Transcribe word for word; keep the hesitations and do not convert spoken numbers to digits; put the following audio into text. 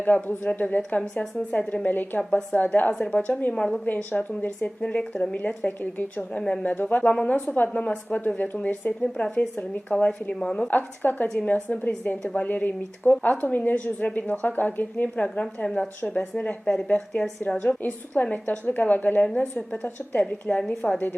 Qəbulu üzrə Dövlət Komissiyasının sədri Mələkə Abbaszadə, Azərbaycan Memarlıq və İnşaat Universitetinin rektoru millət vəkili Gülçöhrə Məmmədova, Lomonosov adına Moskva Dövlət Universitetinin professoru Nikolay Filimonov, Arktika Akademiyasının prezidenti Valeriy Mitko, Atom Enerji üzrə Beynəlxalq Agentliyin proqram təminatı şöbəsinin rəhbəri Bəxtiyar Siracov institutla əməkdaşlıq əlaqələrindən söhbət açıb təbriklərini ifadə ediblər.